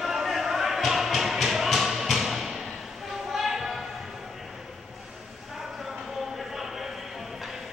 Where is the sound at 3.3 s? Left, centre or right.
Centre.